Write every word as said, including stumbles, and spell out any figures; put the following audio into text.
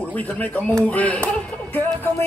We could make a movie. Girl, come.